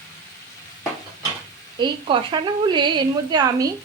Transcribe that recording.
এই কষানো হলে এর মধ্যে আমি